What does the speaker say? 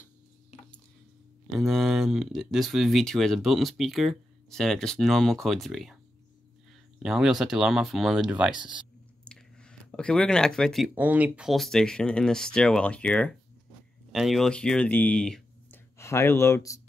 And then this was V2 as a built-in speaker, set at just normal code 3. Now we'll set the alarm off from one of the devices. Okay, we're going to activate the only pull station in this stairwell here. And you will hear the high-low.